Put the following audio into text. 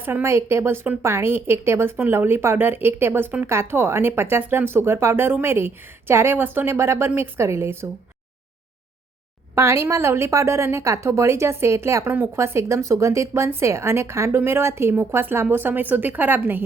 વાસણમાં 1 table spoon પાણી, 1 table spoon lovely powder, 1 table spoon કાથો અને 50 ગ્રામ સુગર પાવડર ઉમેરી ચારેય વસ્તુને બરાબર મિક્સ કરી લઈશું. પાણીમાં લવલી પાવડર અને કાથો ભળી જશે એટલે આપણો મુખવાસ એકદમ સુગંધિત બનશે અને ખાંડ ઉમેરવાથી મુખવાસ લાંબો સમય સુધી ખરાબ નહીં.